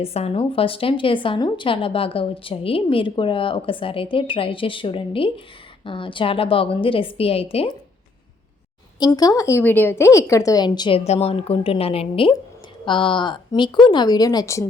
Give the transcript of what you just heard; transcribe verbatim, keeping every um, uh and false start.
చేశాను. First time చేశాను, చాలా బాగా వచ్చాయి. మీరు కూడా ఒకసారి అయితే ట్రై చేసి చూడండి, చాలా బాగుంది రెసిపీ అయితే. ఇంకా ఈ వీడియో అయితే ఇక్కడితో ఎండ్ చేద్దాము అనుకుంటున్నానండి. మీకు నా వీడియో నచ్చింది.